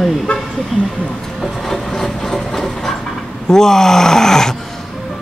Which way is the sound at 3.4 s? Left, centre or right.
Centre.